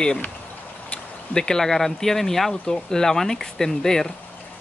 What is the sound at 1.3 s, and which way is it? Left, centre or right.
Speech, centre.